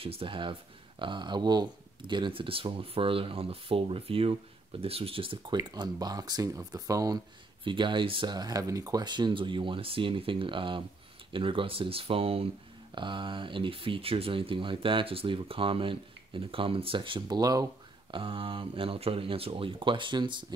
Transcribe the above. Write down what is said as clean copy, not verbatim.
To have. I will get into this phone further on the full review, but this was just a quick unboxing of the phone. If you guys have any questions or you want to see anything in regards to this phone, any features or anything like that, just leave a comment in the comment section below, and I'll try to answer all your questions.